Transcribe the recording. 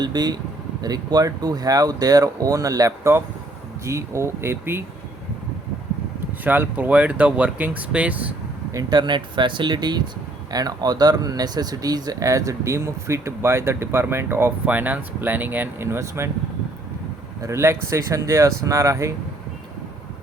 Be required to have their own laptop. GOAP shall provide the working space, internet facilities and other necessities as deemed fit by the Department of Finance, Planning and Investment. Relaxation जे असणार आहे.